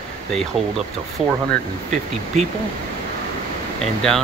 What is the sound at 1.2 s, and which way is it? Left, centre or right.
Speech, centre.